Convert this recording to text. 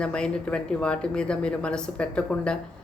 మైనటువంటి వాటి మీద మీరు మనసు పెట్టకుండా.